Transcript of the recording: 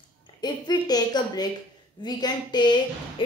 If we take a brick, we can take